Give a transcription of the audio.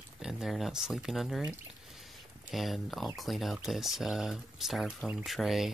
and they're not sleeping under it. And I'll clean out this styrofoam tray.